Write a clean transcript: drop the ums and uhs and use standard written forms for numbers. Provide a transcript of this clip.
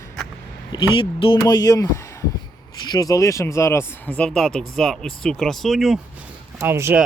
І думаємо, що залишимо зараз завдаток за ось цю красуню, а вже